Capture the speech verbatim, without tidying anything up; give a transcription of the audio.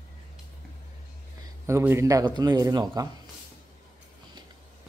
നമുക്ക് വീടിന്റെ അകത്തുനിന്ന് കയറി നോക്കാം.